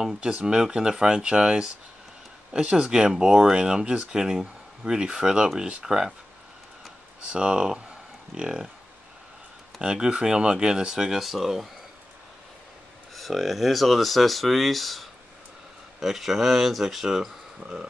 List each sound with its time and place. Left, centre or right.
0.0 s speech: centre
7.3 s speech: centre
9.8 s speech: centre
13.1 s speech: centre